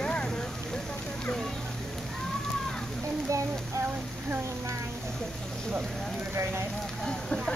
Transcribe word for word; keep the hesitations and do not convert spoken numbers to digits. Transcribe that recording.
And then I was really nice. You were very nice.